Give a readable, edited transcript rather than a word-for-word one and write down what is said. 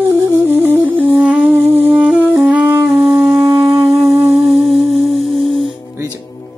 Видите?